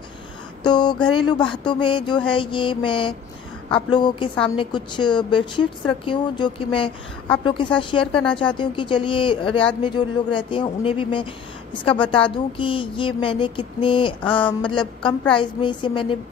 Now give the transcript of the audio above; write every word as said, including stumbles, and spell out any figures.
तो घरेलू बातों में जो है ये मैं आप लोगों के सामने कुछ बेडशीट्स रखी हूँ जो कि मैं आप लोगों के साथ शेयर करना चाहती हूँ कि चलिए रियाद में जो लोग रहते हैं उन्हें भी मैं इसका बता दूँ कि ये मैंने कितने आ, मतलब कम प्राइस में इसे मैंने।